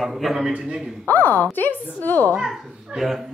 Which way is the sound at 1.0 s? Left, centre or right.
Left.